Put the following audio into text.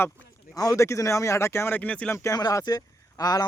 আমাদের কিছু নেই, আমি একটা ক্যামেরা কিনেছিলাম, ক্যামেরা আছে। আর।